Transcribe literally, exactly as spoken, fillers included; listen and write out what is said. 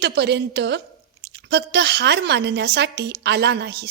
इथपर्यंत फक्त हार मानण्यासाठी आला नाहीस.